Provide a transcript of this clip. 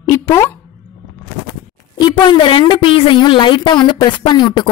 இப்போ இந்த ரெண்டு பீஸையும் லைட்டாக வந்து ப்ரெஸ் பண்ணி விட்டுக்கோங்க.